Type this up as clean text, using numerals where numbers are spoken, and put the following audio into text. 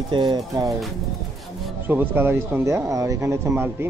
নিচে আপনার সবুজ কালার স্টোন দেওয়া, আর এখানে হচ্ছে মাল্টি।